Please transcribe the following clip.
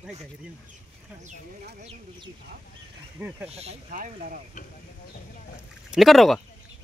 निकल रहा होगा।